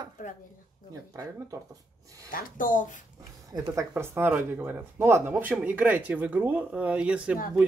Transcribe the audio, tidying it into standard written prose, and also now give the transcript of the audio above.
Правильно. Нет, правильно, тортов. Тортов. Это так в простонародье говорят. Ну ладно, в общем, играйте в игру. Если